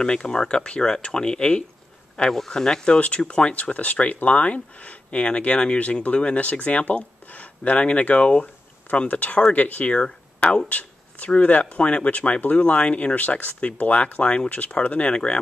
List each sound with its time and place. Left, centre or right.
0.0 s speech: left
3.0 s speech: left
8.9 s speech: left
10.0 s a sound: left
10.7 s speech: left